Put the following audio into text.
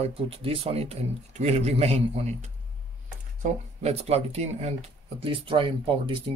I put this on it and it will remain on it. So let's plug it in and at least try and power this thing.